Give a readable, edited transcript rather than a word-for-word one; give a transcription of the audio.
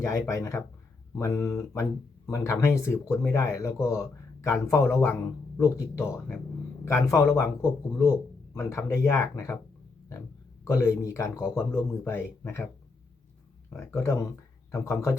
ย้ายไปนะครับ มันทำให้สืบค้นไม่ได้ แล้วก็การเฝ้าระวังโรคติดต่อนะครับ การเฝ้าระวังควบคุมโรคมันทำได้ยากนะครับนะก็เลยมีการขอความร่วมมือไปนะครับ ก็ต้องทำความเข้า